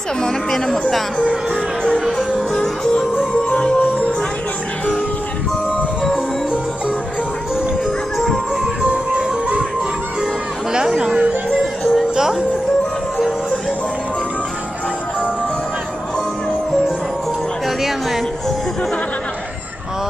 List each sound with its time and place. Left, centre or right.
0.2 s speech: centre
2.0 s music: centre
2.5 s music: centre
3.8 s music: left
8.8 s music: right
11.1 s music: right
11.6 s music: centre
12.2 s music: centre
17.6 s music: centre